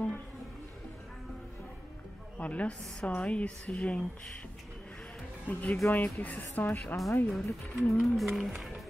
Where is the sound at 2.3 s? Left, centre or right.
Left.